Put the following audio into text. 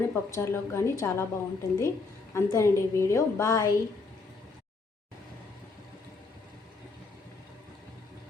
పప్పుచారులోకి కానీ చాలా బాగుంటుంది. అంతేనండి వీడియో. బాయ్.